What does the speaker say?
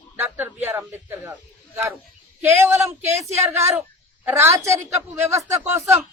Doctor BR Ambedkar గారు. కేవలం కేసీఆర్ గారు రాచరికపు వ్యవస్థ కోసం.